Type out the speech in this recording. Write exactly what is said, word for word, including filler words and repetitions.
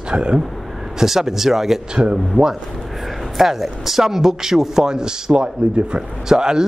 Term. So sub in zero, I get term one. Out of that. Some books you'll find it slightly different. So a